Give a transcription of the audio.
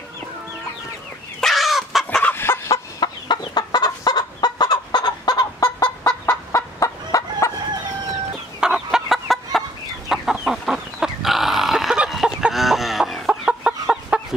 (no speech)